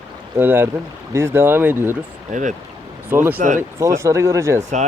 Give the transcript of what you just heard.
Önerdin. Biz devam ediyoruz. Evet. Sonuçları göreceğiz.